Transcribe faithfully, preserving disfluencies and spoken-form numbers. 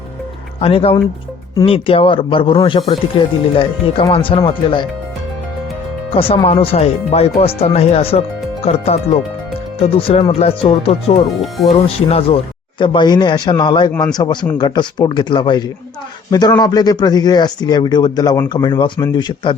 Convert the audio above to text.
अनेकांनी त्यावर भरभरून अशा प्रतिक्रिया दिलेल्या आहे. एका माणसानं म्हटलेलं आहे, कसा माणूस आहे, बायको असताना हे असं करतात लोक. तर दुसऱ्या म्हटलं आहे, चोर तो चोर, वरून शिना जोर. त्या बाईने अशा नालायक माणसापासून घटस्फोट घेतला पाहिजे. मित्रांनो, आपले काही प्रतिक्रिया असतील या व्हिडिओबद्दल आपण कमेंट बॉक्समध्ये देऊ शकता.